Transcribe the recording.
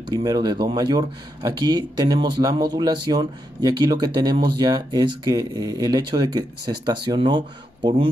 Primero de do mayor. Aquí tenemos la modulación y aquí lo que tenemos ya es que el hecho de que se estacionó por un